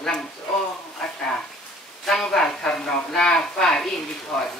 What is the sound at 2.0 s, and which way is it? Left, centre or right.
Speech, centre.